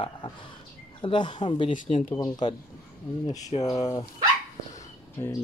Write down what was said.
Hala, ang bilis niyan tumangkad. Ayun na siya. Ayun.